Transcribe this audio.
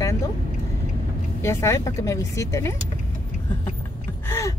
Ya saben, para que me visiten, ¿eh?